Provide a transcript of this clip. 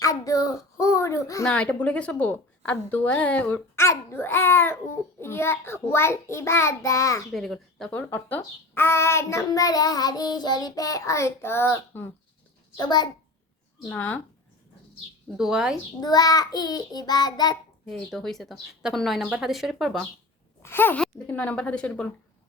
আদ-দুহুরু। না, এটা ভুলে গেছো বো। আর দোয়া। আদ-দুআ ওয়াল ইবাদা। Very good. তারপর অর্থ? 8 নম্বরে হাদিস শরীফের অর্থ। তোমার না, দোয়াই। দোয়া ই ইবাদত। এই তো হয়েছে তো। তারপর 9 নম্বর হাদিস শরীফ পড়বা? হ্যাঁ। দেখি, 9 নম্বর হাদিস শরীফ বলো।